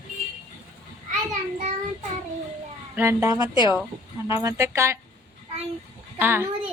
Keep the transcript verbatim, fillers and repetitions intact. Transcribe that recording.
ആ രണ്ടാമത്തെ അറിയില്ല. രണ്ടാമത്തെയോ? രണ്ടാമത്തെ ക- കൺ- ആ. കണ്ണൂര്.